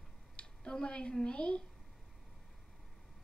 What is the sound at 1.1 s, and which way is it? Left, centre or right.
Speech, left.